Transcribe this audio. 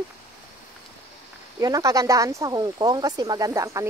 Yun ang kagandahan sa Hong Kong kasi maganda ang kanilang